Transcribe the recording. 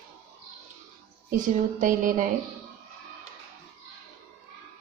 इसे भी उतना ही लेना है।